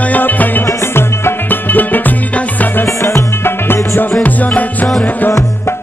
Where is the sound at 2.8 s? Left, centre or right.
Left.